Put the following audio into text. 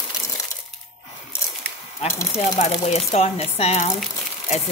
I can tell by the way it's starting to sound as